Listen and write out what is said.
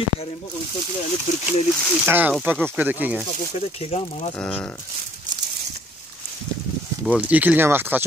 Karimba 14 kilo, 1 kilolik. Ha, упаковка da kelgan. Упаковка da kelgan mana. Bo'ldi. Ekilgan vaqti qachon?